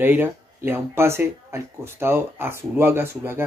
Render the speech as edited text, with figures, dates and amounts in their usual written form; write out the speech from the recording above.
Le da un pase al costado a Zuluaga. Zuluaga.